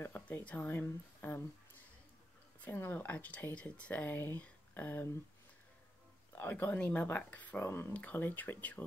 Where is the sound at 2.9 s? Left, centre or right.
Left.